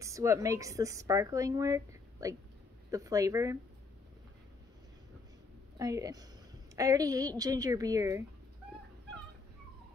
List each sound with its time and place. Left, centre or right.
0.0 s speech: centre
5.8 s speech: centre